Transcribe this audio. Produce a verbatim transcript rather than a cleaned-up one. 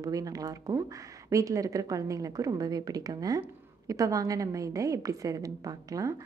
ரொம்பவே நல்லாயிருக்கும். வீட்டில் இருக்கிற குழந்தைங்களுக்கும் ரொம்பவே பிடிக்குங்க. இப்போ வாங்க நம்ம இதை எப்படி செய்கிறதுன்னு பார்க்கலாம்.